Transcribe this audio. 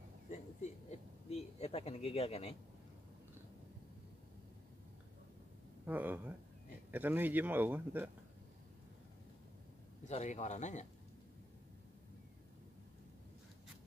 Si di eta kan gegel keneh. Heeh. Eta nu hiji mah eueuh henteu. Sore kamarana nya.